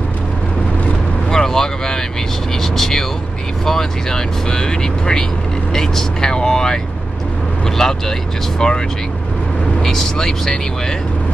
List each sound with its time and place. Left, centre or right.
1.3 s vehicle: centre
3.6 s speech: centre
5.7 s vehicle: centre
7.8 s speech: centre